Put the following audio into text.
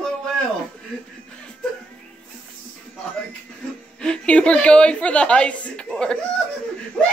Whale. Fuck. You were going for the high score.